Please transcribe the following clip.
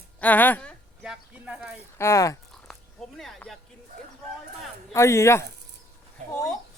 อ่าฮะ อยากกินอะไร อ่า ผมเนี่ยอยากกินเอ็มร้อยบ้าง เอาอีกอ่ะ โค้ก